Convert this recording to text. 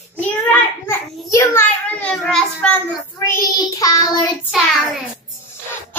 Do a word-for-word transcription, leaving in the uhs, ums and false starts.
You might, you might remember us from the Three Colored Talent.